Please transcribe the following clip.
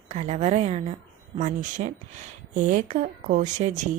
കലവറയാണ്. മനുഷ്യൻ ഏകകോശ.